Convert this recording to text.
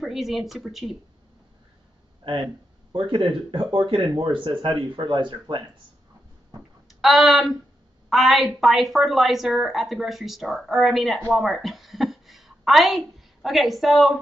Easy and super cheap. And Orchid and More says, how do you fertilize your plants? I buy fertilizer at the grocery store, or I mean at Walmart. Okay, so.